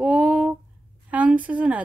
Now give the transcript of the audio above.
꼭 향수도.